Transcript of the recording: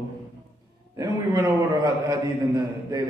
Then we went over the hadith in the daily.